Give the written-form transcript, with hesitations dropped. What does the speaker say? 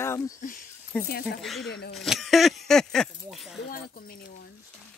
Can't stop the video now. The one little mini one.